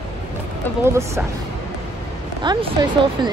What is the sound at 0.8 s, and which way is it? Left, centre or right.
Speech, centre.